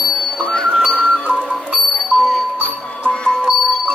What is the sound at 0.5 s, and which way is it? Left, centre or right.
Music, left.